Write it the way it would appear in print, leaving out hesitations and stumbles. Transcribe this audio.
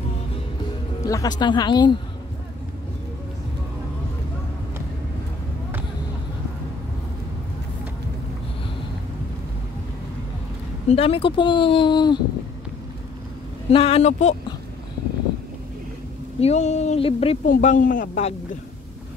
Lakas ng hangin. Ang dami ko pong na ano po, yung libre pong bang mga bag.